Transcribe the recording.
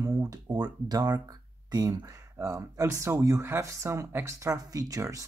Mode or dark theme. Also, you have some extra features.